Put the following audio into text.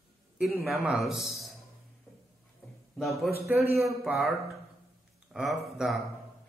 In mammals, the posterior part of the